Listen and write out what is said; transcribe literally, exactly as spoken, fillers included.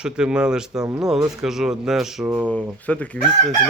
Що ти мелиш там. Ну, але скажу одне, що все-таки відстань.